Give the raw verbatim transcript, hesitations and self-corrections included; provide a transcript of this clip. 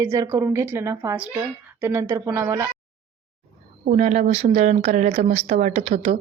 जर करून घेतलं ना फास्ट, तर नंतर पुन्हा मला उन्हाला बसून दळण करायला तर मस्त वाटत होतं.